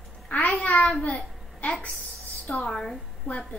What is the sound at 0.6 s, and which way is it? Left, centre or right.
Speech, centre.